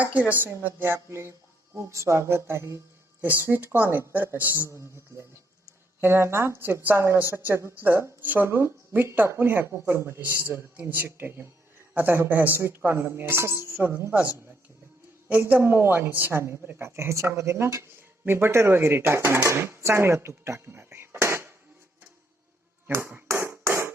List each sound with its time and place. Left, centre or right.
0.0 s speech: centre; by 2.8 s right
3.2 s speech: right
4.7 s speech: right
22.9 s a sound: right